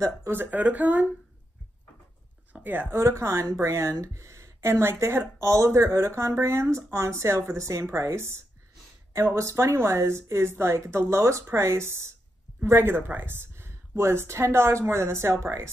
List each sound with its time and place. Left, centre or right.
0.3 s speech: right
2.5 s speech: right
3.0 s speech: right